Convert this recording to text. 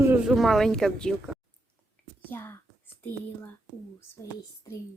Жужу, маленька бджілка. Я стырила у своей сестры.